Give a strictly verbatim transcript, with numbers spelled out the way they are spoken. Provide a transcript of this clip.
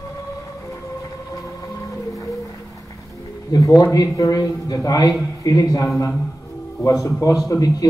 The Ford Victory that I, Felix Zandman, who was supposed to be killed.